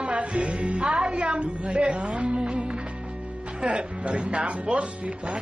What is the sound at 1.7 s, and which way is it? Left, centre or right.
Speech, right.